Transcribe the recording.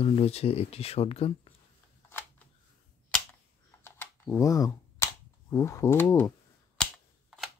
রয়েছে একটি shotgun. Wow, ওহো।